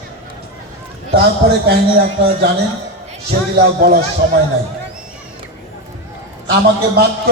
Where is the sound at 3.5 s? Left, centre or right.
Right.